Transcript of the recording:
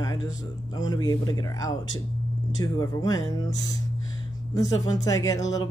I want to be able to get her out to whoever wins. And stuff once I get a little